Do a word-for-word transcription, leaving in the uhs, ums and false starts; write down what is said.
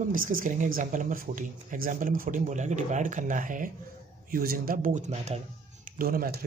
हम डिस्कस करेंगे example number fourteen. Example number fourteen बोला है कि डिवाइड करना है using the both method, दोनों मेथड।